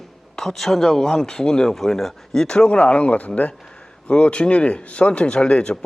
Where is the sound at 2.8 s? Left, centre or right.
Left.